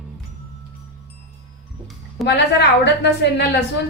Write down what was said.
तुम्हाला जर आवडत नसेल ना लसूण.